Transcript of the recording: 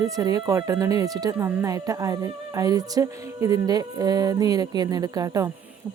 ചെറിയ കോട്ടൺ തുണി വെച്ചിട്ട് നന്നായിട്ട് അരിച്ച് ഇതിന്റെ നീരൊക്കെ ഒന്ന് എടുക്കാം കേട്ടോ.